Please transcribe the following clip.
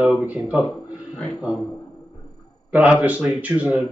became Pope. Right. But obviously, choosing a